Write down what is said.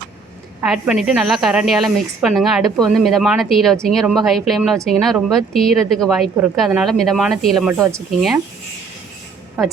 Add பண்ணிவிட்டு நல்லா கரண்டியால் மிக்ஸ் பண்ணுங்கள். அடுப்பு வந்து மிதமான தீயில வச்சிங்க. ரொம்ப ஹை ஃப்ளேமில் வச்சிங்கன்னா ரொம்ப தீரத்துக்கு வாய்ப்பு இருக்குது. அதனால் மிதமான தீயில மட்டும் வச்சுக்கிங்க.